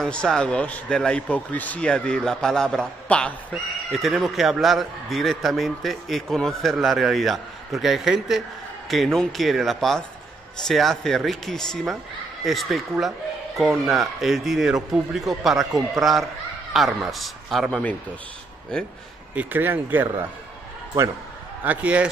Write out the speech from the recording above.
Cansados de la hipocresía de la palabra paz y tenemos que hablar directamente y conocer la realidad, porque hay gente que no quiere la paz, se hace riquísima, especula con el dinero público para comprar armas, armamentos, ¿eh? Y crean guerra. Bueno, aquí es.